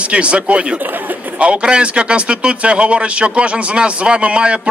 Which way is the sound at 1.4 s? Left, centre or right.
Right.